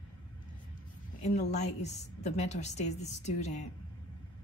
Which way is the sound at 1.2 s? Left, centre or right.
Left.